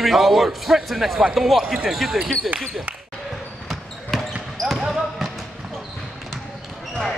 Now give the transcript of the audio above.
Hard work. Sprint to the next spot. Don't walk. Get there, get there, get there, get there.